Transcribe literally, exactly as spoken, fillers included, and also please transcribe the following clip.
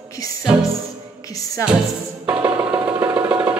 Quizás, quizás.